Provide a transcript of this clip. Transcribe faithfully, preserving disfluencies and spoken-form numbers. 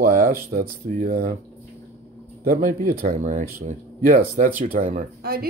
Flash, that's the, uh, that might be a timer, actually. Yes, that's your timer. I do.